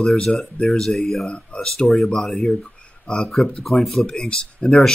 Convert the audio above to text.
There's a story about it here. Crypto CoinFlip Inc. And they're a